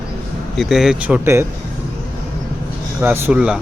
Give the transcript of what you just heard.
इथे हे छोटे आहेत रासुल्ला.